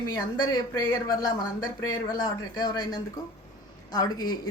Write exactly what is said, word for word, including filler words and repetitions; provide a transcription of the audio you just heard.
మీ అందరి ప్రేయర్ వల్ల, మనందరి ప్రేయర్ వల్ల ఆవిడ రికవర్ అయినందుకు ఆవిడకి.